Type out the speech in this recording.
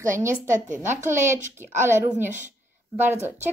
Tutaj niestety naklejeczki, ale również bardzo ciekawe.